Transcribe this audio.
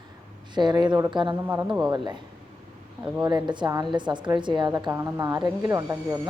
Share ചെയ്ത് കൊടുക്കാനൊന്നും മറന്നു പോവല്ലേ. അതുപോലെ എന്റെ ചാനൽ സബ്സ്ക്രൈബ് ചെയ്യാതെ കാണുന്ന ആരെങ്കിലും ഉണ്ടെങ്കിൽ ഒന്ന്.